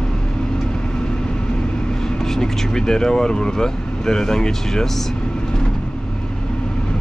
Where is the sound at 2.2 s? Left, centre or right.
Centre.